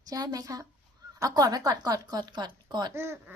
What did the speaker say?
ใช่ไหมคะ เอากอดไว้กอดกอดกอดกอดกอด